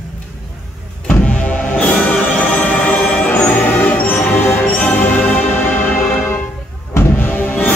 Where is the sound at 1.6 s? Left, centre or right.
Left.